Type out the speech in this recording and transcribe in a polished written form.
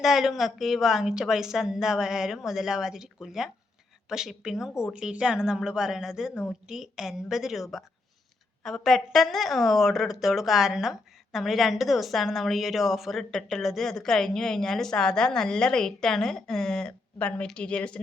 എന്തായാലും നിങ്ങൾക്ക് ഈ വാങ്ങിച്ച പൈസ എന്തായാലും മുതലാവാതിരിക്കില്ല. അപ്പോൾ ഷിപ്പിങ്ങും കൂട്ടിയിട്ടാണ് നമ്മൾ പറയണത് 180 രൂപ. അപ്പോൾ പെട്ടെന്ന് ഓർഡർ എടുത്തോളൂ. കാരണം നമ്മൾ 2 ദിവസമാണ് നമ്മൾ ഈ ഒരു ഓഫർ ഇട്ടിട്ടുള്ളത്. അത് കഴിഞ്ഞ് കഴിഞ്ഞാൽ സാധാ നല്ല റേറ്റാണ് ബൺ മെറ്റീരിയൽസിന്.